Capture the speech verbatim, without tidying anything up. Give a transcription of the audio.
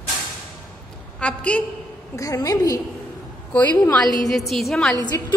आपके घर में भी कोई भी मान लीजिए चीज़ है, मान लीजिए।